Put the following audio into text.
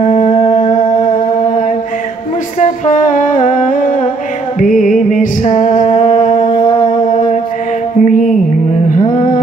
मुस्तफ़ा बेमिसाल। मीम।